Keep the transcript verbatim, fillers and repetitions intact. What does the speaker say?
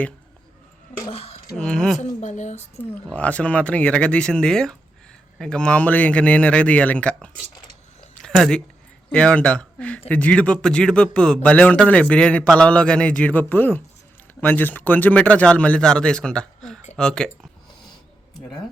వాసన భలే వస్తుంది. వాసన మాత్రం ఇరగదీసింది. ఇంకా మామూలుగా ఇంకా నేను ఇరగదీయాలి ఇంకా. అది ఏమంటావు? జీడిపప్పు జీడిపప్పు భలే ఉంటుందిలే బిర్యానీ పలావ్లో కానీ జీడిపప్పు మంచి కొంచెం పెట్టరా చాలు, మళ్ళీ తర్వాత వేసుకుంటా. ఓకే.